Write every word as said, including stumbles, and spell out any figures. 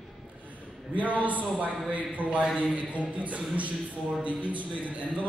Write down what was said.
We are also, by the way, providing a complete solution for the insulated envelope.